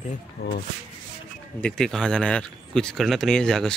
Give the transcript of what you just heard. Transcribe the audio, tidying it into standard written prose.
और देखते कहाँ जाना है यार, कुछ करना तो नहीं है जाकर।